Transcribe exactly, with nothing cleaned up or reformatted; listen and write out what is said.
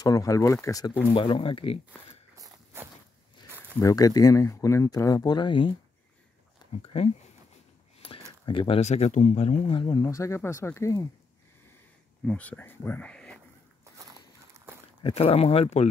Son los árboles que se tumbaron aquí. Veo que tiene una entrada por ahí. Ok. Aquí parece que tumbaron un árbol. No sé qué pasó aquí. No sé. Bueno. Esta la vamos a ver por